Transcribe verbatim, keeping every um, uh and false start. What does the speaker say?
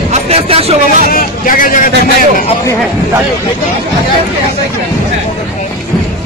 আস্তে আস্তে আসো বাবা, জায়গায় জায়গায় আপনি। হ্যাঁ।